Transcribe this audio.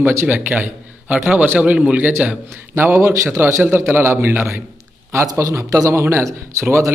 कुटुंबाची व्याख्या आहे. 18 वर्षावरील मुलग्याच्या नावावर क्षेत्र असेल तर त्याला लाभ मिळणार आहे. आजपासून हप्ता जमा होण्यास सुरुवात झाली.